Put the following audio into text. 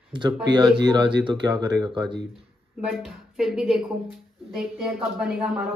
जब पिया जी राजी तो क्या करेगा काजी। बट फिर भी देखो, देखते हैं कब बनेगा हमारा।